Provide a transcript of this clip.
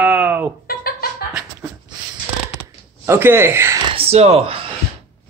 Okay, so.